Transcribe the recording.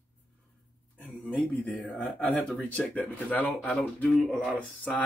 And maybe there. I'd have to recheck that because I don't do a lot of side.